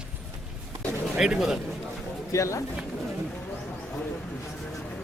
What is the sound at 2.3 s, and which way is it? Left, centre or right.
Speech, left.